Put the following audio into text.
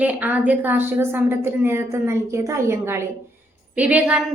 ആദ്യ കാർഷിക സമരത്തിന് നേതൃത്വം നൽകിയത് അയ്യങ്കാളി. വിവേകാനന്ദ.